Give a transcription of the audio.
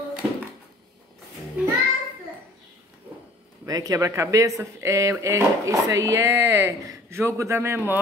Nossa! Vai quebra-cabeça? Isso aí é jogo da memória.